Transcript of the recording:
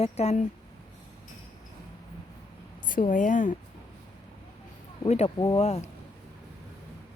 กัน สวยอ่ะ อุ้ยดอกบัว